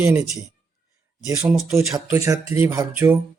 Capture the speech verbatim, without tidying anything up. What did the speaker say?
এনেছি। যে সমস্ত ছাত্রছাত্রী ভাবছো।